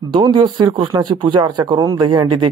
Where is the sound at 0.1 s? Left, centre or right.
Centre.